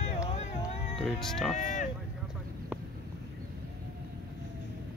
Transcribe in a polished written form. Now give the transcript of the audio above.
Great stuff.